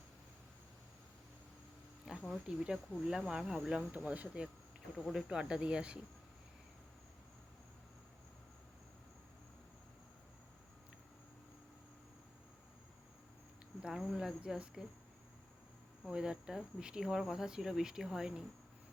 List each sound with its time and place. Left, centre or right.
2.1 s a sound: centre
2.5 s cricket: centre
3.0 s speech: centre
3.8 s cricket: centre
13.8 s speech: centre
16.0 s speech: centre